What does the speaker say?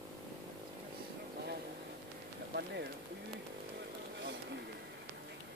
Ndak pandai. Ui.